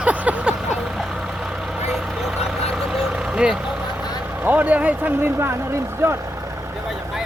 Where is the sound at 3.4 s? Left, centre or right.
Centre.